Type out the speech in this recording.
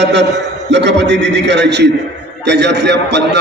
लखपती दिदी करायची, त्याच्यातल्या 50.